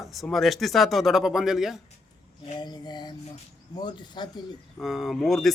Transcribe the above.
ಸುಮಾರು ಎಷ್ಟು ದಿವಸ ಆಯ್ತು ದೊಡ್ಡಪ್ಪ ಬಂದು ಇಲ್ಲಿಗೆ? ಇಲ್ಲಿಗೆ 3 ದಿವಸ ಆತು ಇಲ್ಲಿ. 3 ದಿವಸ.